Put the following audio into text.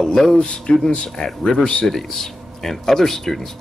Hello, students at River Cities and other students.